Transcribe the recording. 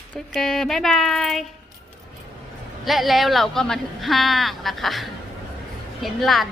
Good girl, bye bye. และแล้วเราก็มาถึงห้างนะคะ เห็นลาน